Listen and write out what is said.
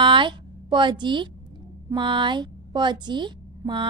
My body, my body, my.